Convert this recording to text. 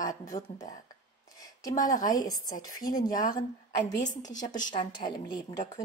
Baden-Württemberg. Die Malerei ist seit vielen Jahren ein wesentlicher Bestandteil im Leben der Künstler.